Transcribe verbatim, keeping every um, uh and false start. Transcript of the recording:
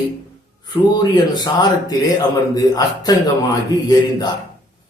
சூரியன் சாரத்திலே அமர்ந்து அஸ்தங்கமாகி எரிந்தார்.